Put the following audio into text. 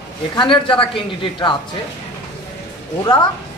এখানের যারা ক্যান্ডিডেটরা আছে ওরা।